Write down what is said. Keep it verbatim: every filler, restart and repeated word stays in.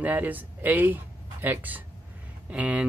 That is A X. And